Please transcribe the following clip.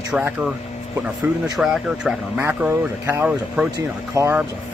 Tracker, putting our food in the tracker, tracking our macros, our calories, our protein, our carbs, our